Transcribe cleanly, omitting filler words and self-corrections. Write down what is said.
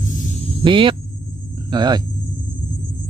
Biết. Trời ơi.